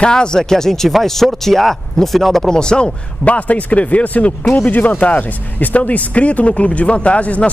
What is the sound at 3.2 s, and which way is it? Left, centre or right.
Speech, left.